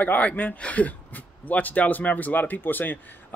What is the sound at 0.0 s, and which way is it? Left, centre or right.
Speech, centre.